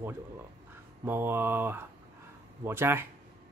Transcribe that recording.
màu vỏ chai.